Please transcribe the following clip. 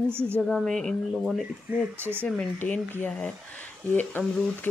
इसी जगह में इन लोगों ने इतने अच्छे से मेंटेन किया है ये अमरूद के।